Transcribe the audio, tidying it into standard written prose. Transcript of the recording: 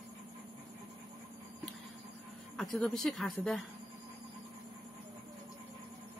Aji toh bishi kha ase de.